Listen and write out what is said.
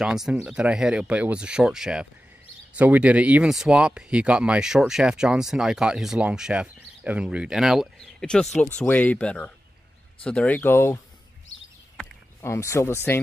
Johnson that I had, but it was a short shaft. So we did an even swap. He got my short shaft Johnson. I got his long shaft Evinrude. And it just looks way better. So there you go. Still the same.